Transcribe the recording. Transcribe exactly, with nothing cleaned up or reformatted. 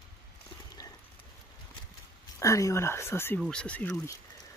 Allez, voilà, ça c'est beau, ça c'est joli.